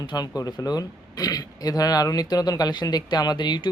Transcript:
Confirm করে ফেলুন। এ ধরনের আরও নিত্য নতুন কালেকশন দেখতে আমাদের ইউটিউব।